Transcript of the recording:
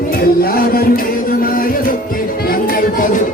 എല്ലാവരുടേതുമായതൊക്കെ ഞങ്ങൾ.